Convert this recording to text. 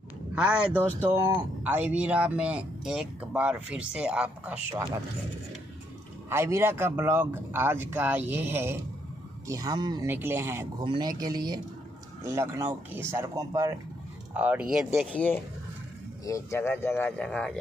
हाय दोस्तों, आईवीरा में एक बार फिर से आपका स्वागत है। आईवीरा का ब्लॉग आज का ये है कि हम निकले हैं घूमने के लिए लखनऊ की सड़कों पर। और ये देखिए, ये जगह जगह जगह।